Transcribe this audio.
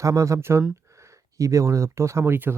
43,200원에서부터 42,400.